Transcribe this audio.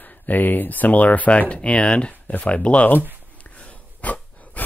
A similar effect, and if I blow,